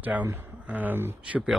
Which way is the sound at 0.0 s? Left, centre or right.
Right.